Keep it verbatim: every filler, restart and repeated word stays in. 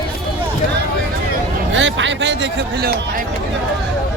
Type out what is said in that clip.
এই পায়ে পায়ে দেখে ফেলো।